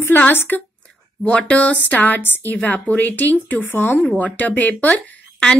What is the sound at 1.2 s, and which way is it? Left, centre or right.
Speech, centre.